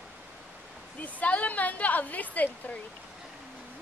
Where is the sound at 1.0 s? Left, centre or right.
Left.